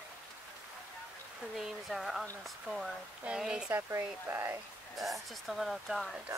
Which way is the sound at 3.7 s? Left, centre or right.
Right.